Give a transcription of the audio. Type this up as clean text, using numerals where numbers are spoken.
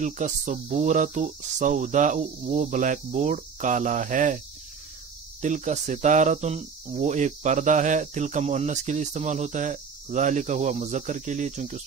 तिलका सब्बूरतु सौदाउ, वो black board काला है। तिलका सितारतुन, वो एक पर्दा है। तिलका मुअन्नस के लिए इस्तेमाल होता है, ज़ालिका हुआ मुज़क्कर के लिए, चूँकि उस।